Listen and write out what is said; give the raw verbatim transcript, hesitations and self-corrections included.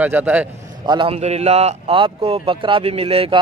जाता है। अल्हम्दुलिल्लाह आपको बकरा भी मिलेगा।